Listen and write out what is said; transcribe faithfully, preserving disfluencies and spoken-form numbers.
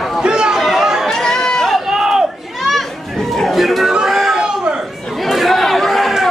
Get up! Get him in the ring! Get him in the ring!